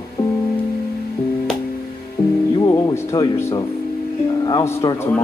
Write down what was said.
You will always tell yourself, I'll start tomorrow.